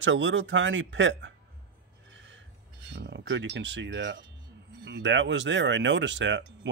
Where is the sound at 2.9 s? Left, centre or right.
Right.